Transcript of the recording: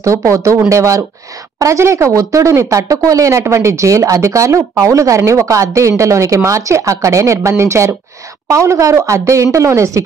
పోతూ ఉండేవారు. ప్రజల యొక్క ఒత్తిడిని తట్టుకోలేనటువంటి జైలు అధికారులు పౌలు గారిని ఒక అద్దె ఇంటిలోనికి మార్చి అక్కడే నిర్బంధించారు. పౌలు గారు అద్దె ఇంటిలోనే